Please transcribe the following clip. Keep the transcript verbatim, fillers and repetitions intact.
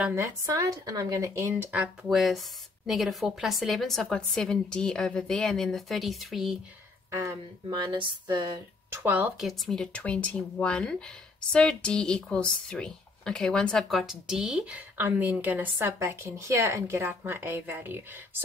On that side, and I'm going to end up with negative four plus eleven, so I've got seven d over there, and then the thirty-three um, minus the twelve gets me to twenty-one, so d equals three. Okay, once I've got d, I'm then going to sub back in here and get out my a value. So